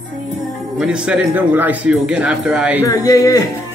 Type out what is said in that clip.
When it's said and done, will I see you again after I... Yeah.